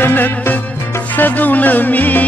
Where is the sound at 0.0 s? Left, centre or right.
Left.